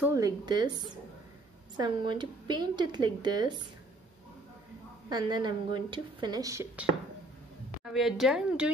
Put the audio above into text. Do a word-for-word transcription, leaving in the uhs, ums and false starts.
So like this. So I'm going to paint it like this, and then I'm going to finish it. Now we are done doing.